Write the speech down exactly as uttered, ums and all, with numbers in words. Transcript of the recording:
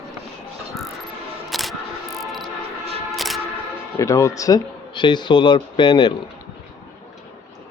এটা হচ্ছে সেই সোলার প্যানেল।